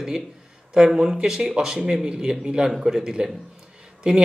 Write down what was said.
দিয়ে তার মনকে সেই অসীমে মিলন করে দিলেন। তিনি।